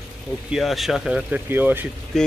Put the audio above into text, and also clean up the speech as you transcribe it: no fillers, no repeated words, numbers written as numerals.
O que é a chácara até que eu acho que tem.